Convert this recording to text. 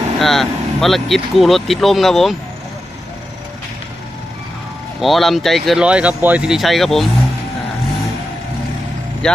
ภารกิจกู้รถติดลมครับผม หมอลำใจเกินร้อยครับบอยสิริชัยครับผม